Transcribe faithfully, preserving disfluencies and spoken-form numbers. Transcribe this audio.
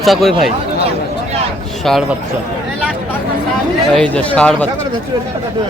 বাচ্চা কই ভাই? ষাঁড় বাচ্চা, এই যে ষাঁড় বাচ্চা।